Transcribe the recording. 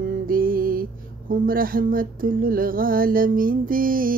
دی، هم رحمت للعالمین دی.